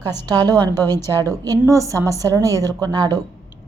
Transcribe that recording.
కష్టాలు అనుభవించాడు, ఎన్నో సమస్యలను ఎదుర్కొన్నాడు.